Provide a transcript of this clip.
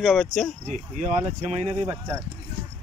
का बच्चा? जी, ये वाला 6 महीने का ही बच्चा है।